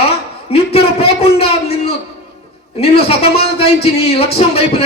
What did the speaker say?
నిద్రపోకుండా నిన్ను సతమతయించి నీ లక్ష్యం వైపు.